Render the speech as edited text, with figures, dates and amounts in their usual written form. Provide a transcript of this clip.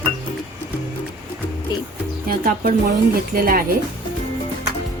हे आता आपण मळून घेतलेलं आहे.